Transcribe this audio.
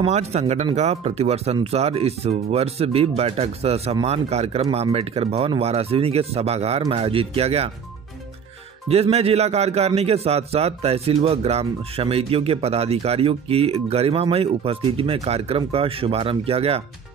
समाज संगठन का प्रतिवर्ष अनुसार इस वर्ष भी बैठक सह सम्मान कार्यक्रम आम्बेडकर भवन वारासिवनी के सभागार में आयोजित किया गया, जिसमें जिला कार्यकारिणी के साथ साथ तहसील व ग्राम समितियों के पदाधिकारियों की गरिमामयी उपस्थिति में कार्यक्रम का शुभारंभ किया गया।